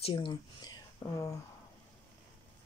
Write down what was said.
Система.